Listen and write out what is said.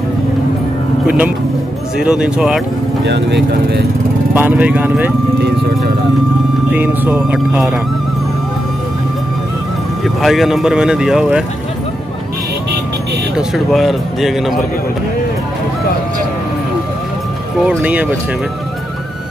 कोई नंबर 0308 92 91 92 91 318 318। ये भाई का नंबर मैंने दिया हुआ है, इंटरेस्टेड बायर दिए गए नंबर पे कॉन्टैक्ट। कोड नहीं है बच्चे में।